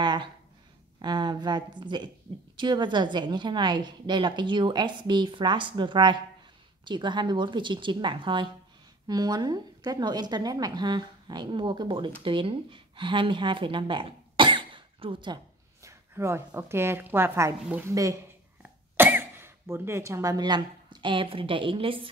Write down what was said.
Và dễ, chưa bao giờ rẻ như thế này. Đây là cái USB flash drive, chỉ có 24,99 bảng thôi. Muốn kết nối internet mạnh ha, hãy mua cái bộ định tuyến 22,5 bảng, router. Rồi, ok, qua bài 4B, 4D trang 35, Everyday English.